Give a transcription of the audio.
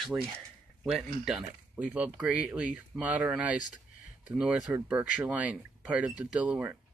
Actually went and done it. We've modernized the Northward Berkshire Line, part of the Delaware.